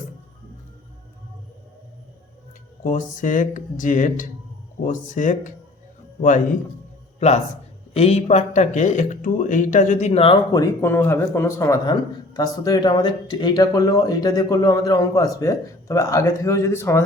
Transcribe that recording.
Cosec z cosec y plus এই পার্টটাকে একটু, এইটা যদি নাও করি কোনোভাবে কোনো সমাধান, তার সাথে এটা আমাদের এইটা করলেও, এইটা দিয়ে করলেও আমাদের অঙ্ক আসবে। তবে আগে থেকেও যদি সমাধান।